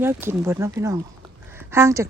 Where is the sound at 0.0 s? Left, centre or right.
Centre.